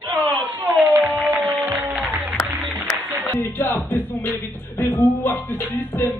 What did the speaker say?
Et garder son mérite, les rouages du système.